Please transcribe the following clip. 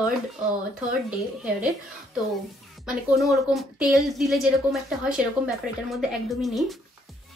Third day হেয়ারের। তো মানে কোনো ওরকম তেল দিলে যেরকম একটা হয় সেরকম ব্যাপার এটার মধ্যে একদমই নেই।